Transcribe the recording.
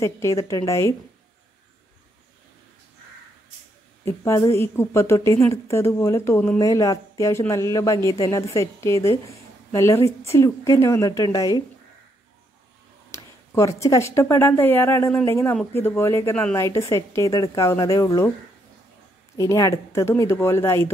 Set ചെയ്തിട്ടുണ്ടായി. ഇപ്പം അത് ഈ കുപ്പത്തൊട്ടിയിൽ നിന്ന് എടുത്തതുപോലെ തോന്നുന്നേ ഇല്ല. അത്യാവശ്യം നല്ല ഭംഗിയിൽ തന്നെ അത് സെറ്റ് ചെയ്ത് നല്ല റിച്ച് ലുക്ക് തന്നെ വന്നിട്ടുണ്ടായി. കുറച്ച് കഷ്ടപ്പെടാൻ തയ്യാറാണെന്നുണ്ടെങ്കിൽ നമുക്ക് ഇതുപോലെയൊക്കെ നന്നായിട്ട് സെറ്റ് ചെയ്തെടുക്കാവുന്നതേ ഉള്ളൂ. ഇനി അടുത്തതും ഇതുപോലെ.